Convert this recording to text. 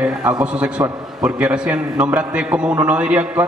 Acoso sexual, porque recién nombraste cómo uno no debería actuar.